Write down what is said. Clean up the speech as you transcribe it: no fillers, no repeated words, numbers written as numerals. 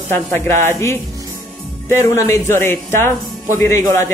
80 gradi per una mezz'oretta, poi vi regolate.